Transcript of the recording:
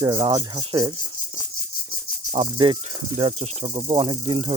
রাজহাঁসের আপডেট দেওয়ার চেষ্টা করব। অনেক দিন ধরে।